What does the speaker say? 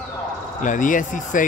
La 16.